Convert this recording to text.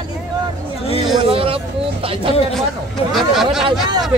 Sí, la gran puta. Ahí está mi hermano.